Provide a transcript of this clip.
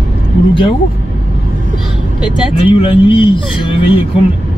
Ou loup-garou? Peut-être. Nayou, la nuit, s'est réveillé comme.